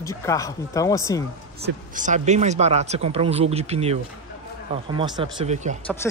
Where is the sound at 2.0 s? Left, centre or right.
Right.